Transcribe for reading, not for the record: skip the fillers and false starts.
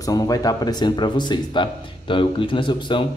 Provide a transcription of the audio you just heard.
Não vai estar aparecendo para vocês, tá? Então eu clico nessa opção.